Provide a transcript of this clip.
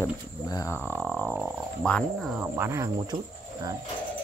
Bán hàng một chút. Đấy.